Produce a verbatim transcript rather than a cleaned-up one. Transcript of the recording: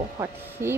बहुत ही।